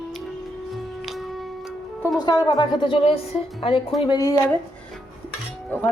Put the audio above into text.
তো মুস্কানের বাবা খেতে চলে এসেছে, আর এক্ষুনি বেরিয়ে যাবে। ওখানে।